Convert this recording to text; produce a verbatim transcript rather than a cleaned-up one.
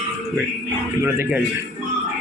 এগুলো দেখে আসবে।